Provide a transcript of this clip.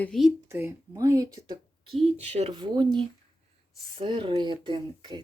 Квіти мають такі червоні серединки.